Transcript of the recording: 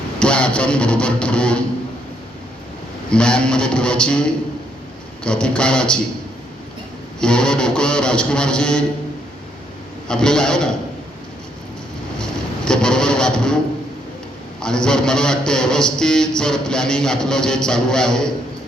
त्या आपण बरोबर ठरवून म्यानमध्ये ठेवायची का ती काढायची, एवढं डोकं राजकुमारजी आपल्याला आहे ना, ते बरोबर वापरू. आणि जर मला वाटतं व्यवस्थित जर प्लॅनिंग आपलं जे चालू आहे.